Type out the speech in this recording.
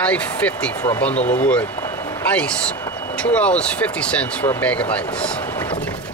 $5.50 for a bundle of wood. Ice, $2.50 for a bag of ice.